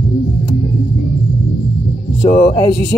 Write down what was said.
So as you see.